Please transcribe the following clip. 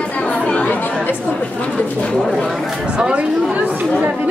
Est-ce qu'on peut prendre des photos là-bas? Oh, une ou deux si vous avez.